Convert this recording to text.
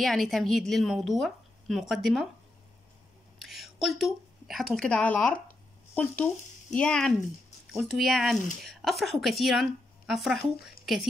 يعني تمهيد للموضوع، المقدمة. قلت، هدخل كده على العرض. قلت يا عمي، قلت يا عمي أفرح كثيرا، أفرح كثيرا.